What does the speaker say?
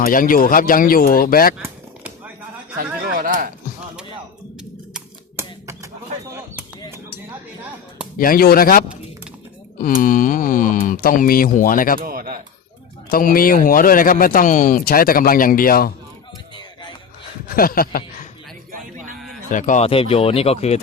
ยังอยู่ครับยังอยู่แบ็ค ซันชิโร่ได้ ยังอยู่นะครับ ต้องมีหัวนะครับ โร่ได้ ต้องมีหัวด้วยนะครับ ไม่ต้องใช้แต่กำลังอย่างเดียว แต่ก็เทพโยนี่ก็คือ